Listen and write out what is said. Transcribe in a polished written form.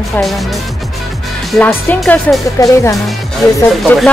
500। Lasting करेगा ना ये सब जितना।